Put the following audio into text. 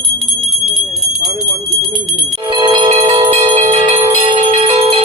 सारे মানুষকে বলে।